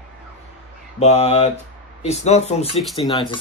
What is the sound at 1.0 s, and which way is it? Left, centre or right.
Speech, centre.